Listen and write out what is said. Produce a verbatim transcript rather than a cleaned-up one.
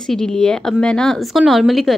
सीढ़ी ली है। अब मैं ना इसको नॉर्मली कर।